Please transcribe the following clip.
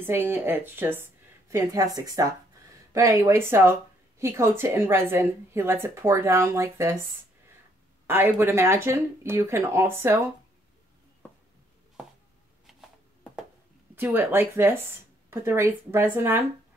It's just fantastic stuff. But anyway, so he coats it in resin. He lets it pour down like this. I would imagine you can also do it like this. Put the resin on.